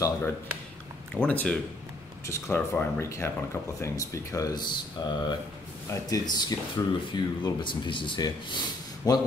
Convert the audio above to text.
Stalingrad. I wanted to just clarify and recap on a couple of things because I did skip through a few little bits and pieces here. One